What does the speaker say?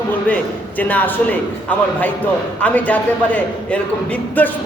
বলবে যে না, আসলে আমার ভাই তো আমি যার ব্যাপারে এরকম বিদ্বেষ।